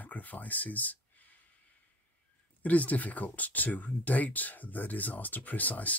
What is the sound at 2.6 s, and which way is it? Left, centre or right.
Speech, left.